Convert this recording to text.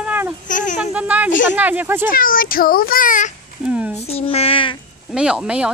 那儿呢，站那儿去，站那儿去，快去。看我头发。嗯。是吗？没有没有。